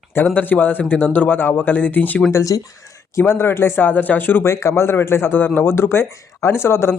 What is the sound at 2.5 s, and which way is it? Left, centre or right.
Speech, left.